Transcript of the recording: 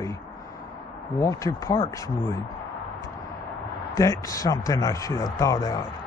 Walter Parks Wood. That's something I should have thought out.